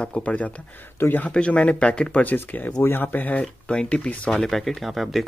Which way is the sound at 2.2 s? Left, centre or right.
Left.